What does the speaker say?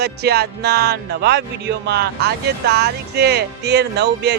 છે આજના નવા વિડીયોમાં. આજે તારીખ છે 13/9/2.